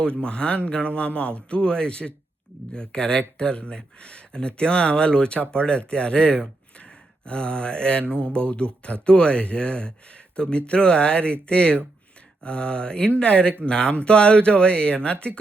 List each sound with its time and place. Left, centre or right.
0.2 s speech: centre